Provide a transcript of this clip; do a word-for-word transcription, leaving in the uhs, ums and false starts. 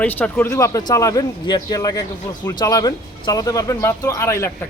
Start করে দিব, আপনি চালাবেন, গিয়ার টিয়ার লাগে একদম পুরো ফুল চালাবেন, চালাতে পারবেন মাত্র আড়াই লাখ টাকা।